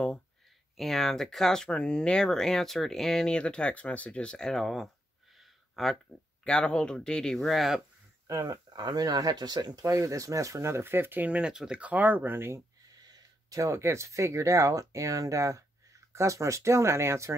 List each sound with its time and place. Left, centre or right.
0.7 s speech: centre
5.4 s a sound: centre
6.4 s speech: centre
8.3 s speech: right
8.6 s speech: right
13.0 s a sound: right
13.6 s speech: right